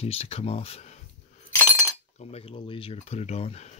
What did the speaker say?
Needs to come off. Gonna make it a little easier to put it on.